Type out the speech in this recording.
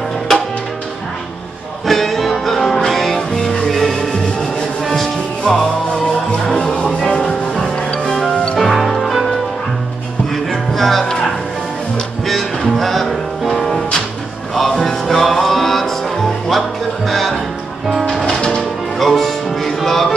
Then the rain begins to fall. Pitter patter, pitter patter, love is gone, so what can matter? No sweet love.